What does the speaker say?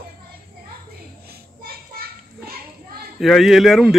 E aí ele era um